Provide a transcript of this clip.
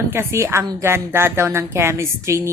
Kasi ang ganda daw ng chemistry ni